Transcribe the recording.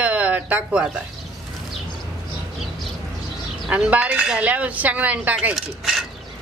टाकू आता आणि बारीक झाल्यावर शेंगदाणे टाकायचे.